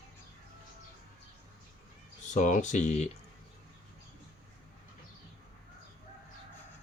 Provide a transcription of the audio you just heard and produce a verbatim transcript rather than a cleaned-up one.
สองสี่